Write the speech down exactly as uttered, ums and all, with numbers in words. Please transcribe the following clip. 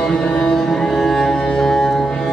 (no speech)